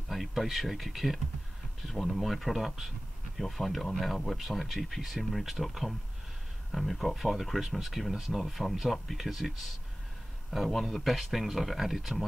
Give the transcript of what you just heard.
A base shaker kit, which is one of my products. You'll find it on our website gpsimrigs.com, and we've got Father Christmas giving us another thumbs up because it's one of the best things I've added to my